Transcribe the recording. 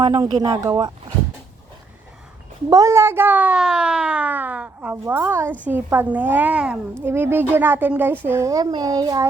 Anong ginagawa. Bulaga! Aba, ang sipag ni M. Ibibidyo natin guys si MA.